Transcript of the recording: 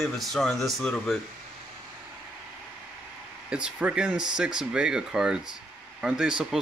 It's drawing this little bit. It's freaking 6 Vega cards. Aren't they supposed